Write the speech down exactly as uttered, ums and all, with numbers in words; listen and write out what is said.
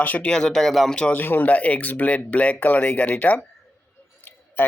বাষট্টি হাজার টাকা দাম চাওয়া হচ্ছে Honda x blade black colour এই গাড়িটা।